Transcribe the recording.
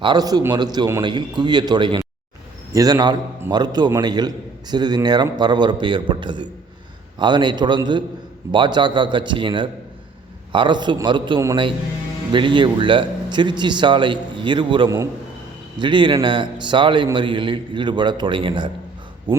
அரசு மருத்துவமனையில் குவியத் தொடங்கினர். இதனால் மருத்துவமனையில் சிறிது நேரம் பரபரப்பு ஏற்பட்டது. அதனைத் தொடர்ந்து பாஜக கட்சியினர் அரசு மருத்துவமனை வெளியே உள்ள திருச்சி சாலை இருபுறமும் திடீரென சாலை மறியலில் ஈடுபடத் தொடங்கினர்.